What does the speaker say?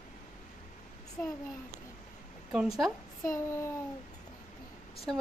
कौन सा?